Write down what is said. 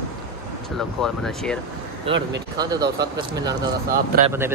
چلو کھول میرا شیر۔ مٹھ کھاندے تو ست بسم اللہ دا، آپ ترے بندے۔